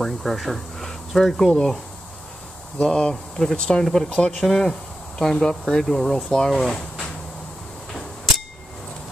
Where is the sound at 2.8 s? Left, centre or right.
Centre.